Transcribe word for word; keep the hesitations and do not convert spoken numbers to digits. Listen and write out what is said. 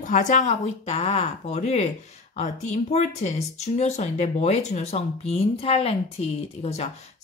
과장하고 있다. 뭐를? 어, the importance, 중요성인데 뭐의 중요성? Being talented 이거죠.